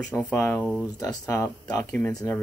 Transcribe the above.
Personal files, desktop, documents, and everything.